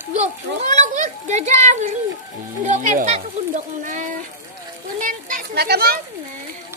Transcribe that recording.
Yo, ngono kuwi jajah ndok entek tuku ndok meneh. Kuwi entek Lah kamu? Meneh.